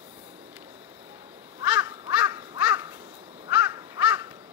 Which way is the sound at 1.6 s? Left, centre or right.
Centre.